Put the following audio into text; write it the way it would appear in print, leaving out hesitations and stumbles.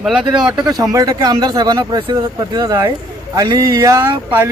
मला तरी वाटतं की 100% आमदार साहेबांना प्रतिसाद आहे आणि या पाली.